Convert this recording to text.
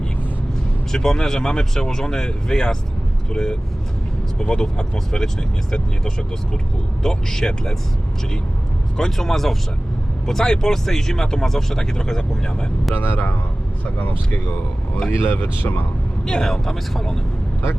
Przypomnę, że mamy przełożony wyjazd, który z powodów atmosferycznych niestety nie doszedł do skutku, do Siedlec, czyli w końcu Mazowsze. Po całej Polsce i zima to Mazowsze takie trochę zapomniane. Trenera Saganowskiego, o ile wytrzyma. Nie, on tam jest chwalony. Tak?